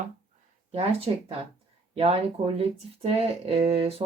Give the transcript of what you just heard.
Gerçekten. Yani kolektifte.